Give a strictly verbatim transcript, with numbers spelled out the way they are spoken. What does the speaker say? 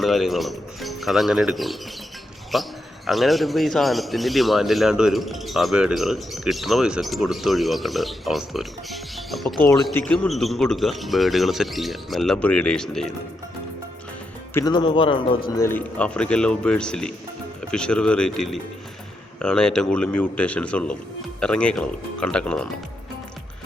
കാര്യങ്ങളാണത്. അതങ്ങനെ എടുക്കുള്ളൂ. അപ്പം അങ്ങനെ വരുമ്പോൾ ഈ സാധനത്തിന് ഡിമാൻഡ് ഇല്ലാണ്ട് വരും. ആ ബേഡുകൾ കിട്ടുന്ന പൈസക്ക് കൊടുത്ത് ഒഴിവാക്കേണ്ട അവസ്ഥ വരും. അപ്പോൾ ക്വാളിറ്റിക്ക് മുൻതൂക്കം കൊടുക്കുക, ബേഡുകൾ സെറ്റ് ചെയ്യുക, നല്ല ബ്രീഡേഴ്സിന്റെ ചെയ്യുന്നത്. പിന്നെ നമ്മൾ പറയേണ്ടതെന്ന് വെച്ച് കഴിഞ്ഞാൽ ആഫ്രിക്കൻ ലവ് ബേഡ്സിൽ ഫിഷർ വെറൈറ്റിയിൽ ആണ് ഏറ്റവും കൂടുതൽ മ്യൂട്ടേഷൻസ് ഉള്ളത്, ഇറങ്ങിയേക്കണത്, കണ്ടേക്കണത് നമ്മൾ.